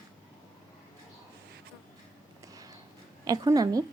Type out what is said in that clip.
এখন আমি